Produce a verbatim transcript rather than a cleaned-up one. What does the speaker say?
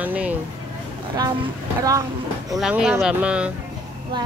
Nih. Ram ram. Ulangi wama.